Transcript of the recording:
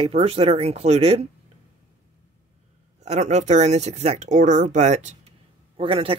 Papers that are included. I don't know if they're in this exact order, but we're going to take